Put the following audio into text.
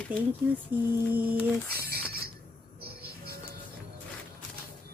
Thank you, sis.